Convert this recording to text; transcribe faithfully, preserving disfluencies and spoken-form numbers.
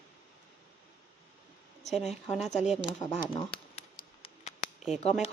ใช่ไหมเขาน่าจะเรียกเนื้อฝาบาทเนาะ เอ๋ก็ไม่